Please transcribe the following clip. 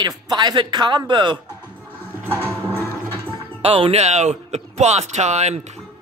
A 5-hit combo. Oh no, the boss time.